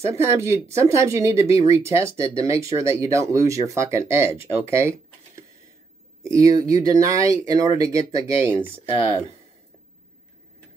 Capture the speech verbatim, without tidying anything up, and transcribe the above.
Sometimes you, sometimes you need to be retested to make sure that you don't lose your fucking edge, okay? You, you deny in order to get the gains. Uh,